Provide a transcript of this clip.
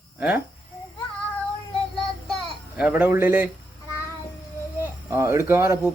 ഏ, എവിടെ ഉള്ളില്? ആ, എടുക്കാൻ പറ.